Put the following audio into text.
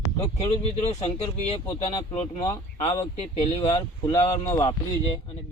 તો ખેડૂત મિત્રો, શંકરભાઈએ પોતાના પ્લોટમાં આ વખતે પહેલીવાર ફુલાવરમાં વાપર્યું છે અને.